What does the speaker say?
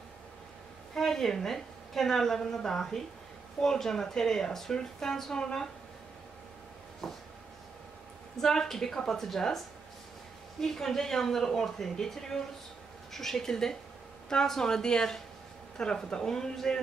Her yerine, kenarlarına dahil bolcana tereyağı sürdükten sonra zarf gibi kapatacağız. İlk önce yanları ortaya getiriyoruz. Şu şekilde. Daha sonra diğer tarafı da onun üzerine.